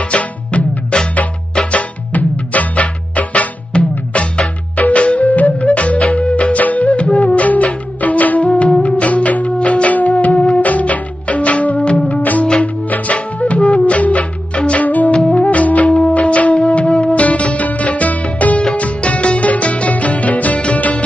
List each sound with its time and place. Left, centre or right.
0.0 s music: left
1.8 s music: left
5.9 s music: left
6.3 s music: left
7.1 s music: centre
7.3 s music: left
12.2 s music: left
15.1 s music: centre
15.4 s music: left